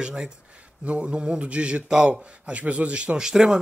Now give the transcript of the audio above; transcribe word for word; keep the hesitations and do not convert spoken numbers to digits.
né? No, no mundo digital, as pessoas estão extremamente